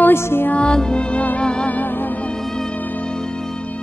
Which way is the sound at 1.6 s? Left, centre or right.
Left.